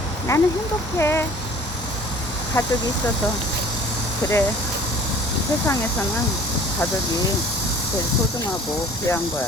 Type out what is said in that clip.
나는 행복해. 가족이 있어서. 그래. 세상에서는 가족이 제일 소중하고 귀한 거야.